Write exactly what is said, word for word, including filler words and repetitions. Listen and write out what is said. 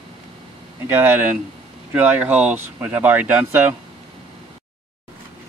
And go ahead and drill out your holes, which I've already done so.